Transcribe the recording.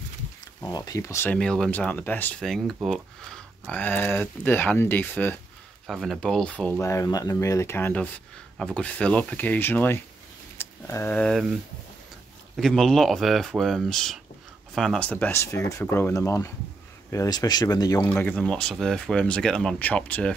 A lot of people say mealworms aren't the best thing, but they're handy for having a bowl full there and letting them really kind of have a good fill up occasionally. I give them a lot of earthworms. I find that's the best food for growing them on, really, especially when they're young. I give them lots of earthworms. I get them on chopped.